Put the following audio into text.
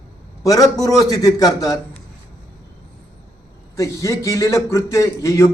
परत पूर्वस्थितीत करतात. तर हे केलेलं कृत्य हे योग्य.